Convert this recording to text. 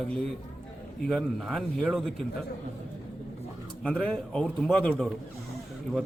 ಆಗಲಿ, ಈಗ ನಾನು ಹೇಳೋದಕ್ಕಿಂತ ಅಂದರೆ ಅವ್ರು ತುಂಬ ದೊಡ್ಡವರು. ಇವತ್ತು.